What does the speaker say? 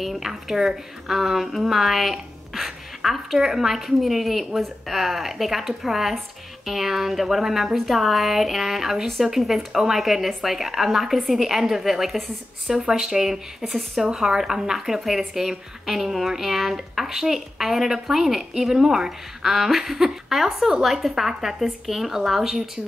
After my community was, they got depressed and one of my members died, and I was just so convinced, oh my goodness, like I'm not gonna see the end of it. Like this is so frustrating, this is so hard, I'm not gonna play this game anymore. And actually I ended up playing it even more. I also like the fact that this game allows you to